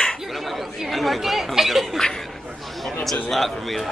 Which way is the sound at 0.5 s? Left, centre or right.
Centre.